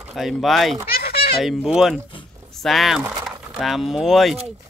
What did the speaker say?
28 29 30 31។